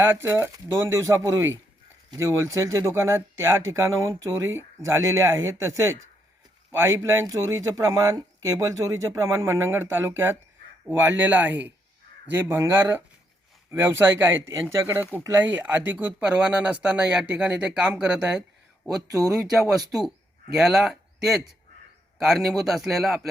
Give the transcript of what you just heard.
याच 2 दिवसापूर्वी जे होलसेलचे दुकान आहेत त्या ठिकाणाहून चोरी झालेले आहे. तसेच पाईपलाईन चोरीचं प्रमाण, केबल चोरीचे प्रमाण मंडणगड तालुक्यात वाढलेलं आहे. जे भंगार व्यावसायिक आहेत यांच्याकडे कुठलाही अधिकृत परवाना नसताना या ठिकाणी ते काम करत आहेत व चोरीच्या वस्तू घ्यायला तेच कारणीभूत असलेला आपल्या.